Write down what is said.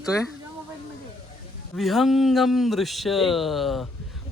विहंगम दृश्य.